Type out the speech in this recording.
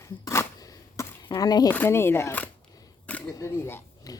หาแนวเห็ดนั่นนี่แหละ เฮ็ดได้นี่แหละ.